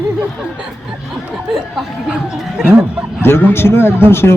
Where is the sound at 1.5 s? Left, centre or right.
Centre.